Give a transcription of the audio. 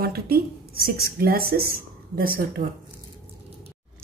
Quantity 6 glasses dessert one.